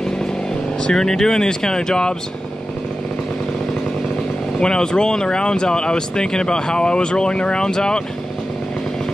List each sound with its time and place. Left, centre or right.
0.9 s speech: centre
4.6 s speech: left